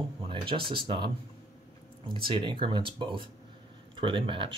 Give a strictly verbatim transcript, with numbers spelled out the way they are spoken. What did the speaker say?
When I adjust this knob, you can see it increments both to where they match.